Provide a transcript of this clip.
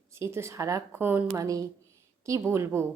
সে তো সারাক্ষণ মানে কী বলবো।